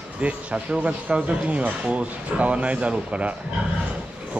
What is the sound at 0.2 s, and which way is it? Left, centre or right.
Speech, right.